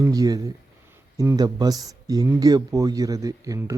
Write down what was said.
இந்த பஸ் எங்கே போகிறது என்று.